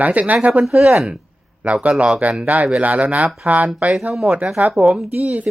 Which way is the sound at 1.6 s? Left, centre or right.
Right.